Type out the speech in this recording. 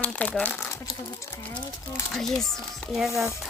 Mam tego. Poczekaj, poczekaj. O Jezus, ja.